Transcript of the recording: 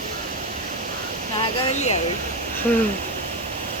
നാഗവല്ലിയായി.